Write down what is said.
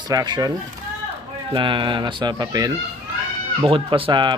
Instruction na nasa papel. Bukod pa sa